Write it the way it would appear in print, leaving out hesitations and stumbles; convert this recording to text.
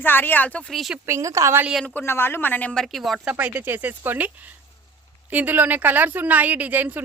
Sorry also free shipping. కావాలి అనుకున్న వాళ్ళు మన నెంబర్కి వాట్సాప్ అయితే చేసేసుకోండి. ఇందులోనే కలర్స్ ఉన్నాయి, డిజైన్స్.